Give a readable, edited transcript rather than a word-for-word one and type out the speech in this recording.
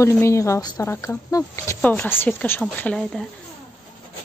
Более-менее ғафстарака. Ну, типа расцветкашам хеле да.